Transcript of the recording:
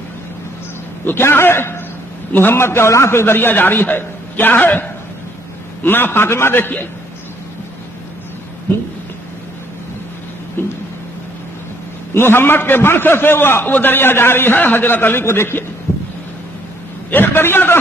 वो क्या है? मोहम्मद के औलाद से दरिया जारी है। क्या है? माँ फातिमा देखिए, मोहम्मद के वंश से वो दरिया जारी है। हजरत अली को देखिए, एक दरिया तो।